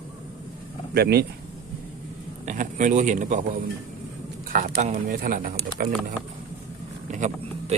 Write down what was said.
แบบนี้ นะฮะไม่รู้เห็นหรือเปล่าเพราะมัน ขาตั้งมันไม่ถนัดนะครับเดี๋ยวแป๊บนึงนะครับ นะครับแต่